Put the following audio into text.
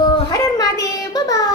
Har Har Mahadev, by.